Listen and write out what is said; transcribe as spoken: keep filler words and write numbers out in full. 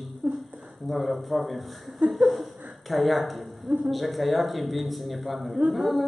Dobra, powiem. Kajakiem. Że kajakiem więcej nie planuję. No ale